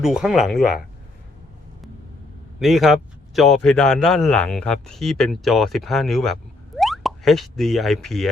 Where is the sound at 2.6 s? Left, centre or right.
Centre.